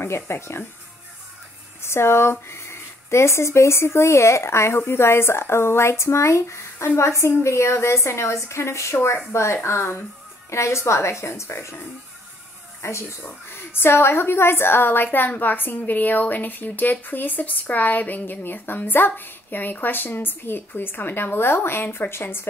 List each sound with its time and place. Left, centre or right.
0.0 s speech: left
1.8 s a woman's voice: left
10.5 s a woman's voice: left
12.8 s a woman's voice: left